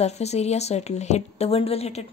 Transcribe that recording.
Surface area, so the wind will hit it.